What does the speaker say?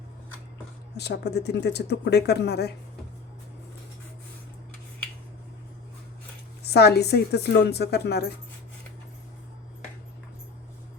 अशा पद्धतीने त्याचे तुकडे करणार आहे. सालीसहितच लोणचं करणार आहे.